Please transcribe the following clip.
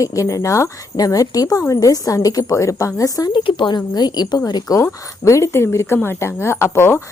என்னன்னா, நம்ம தீபா வந்து சண்டைக்கு போயிருப்பாங்க. சண்டைக்கு போனவங்க இப்போ வரைக்கும் வீடு திரும்பி இருக்க மாட்டாங்க. அப்போ